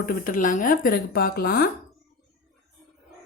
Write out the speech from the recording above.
போட்டு விட்டுடலாங்க. பிறகு பார்க்கலாம்.